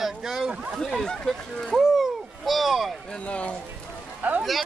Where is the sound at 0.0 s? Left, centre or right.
Centre.